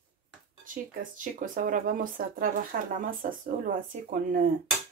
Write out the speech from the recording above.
Chicas, chicos, ahora vamos a trabajar la masa solo así con.